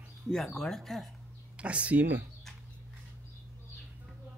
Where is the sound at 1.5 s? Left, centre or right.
Centre.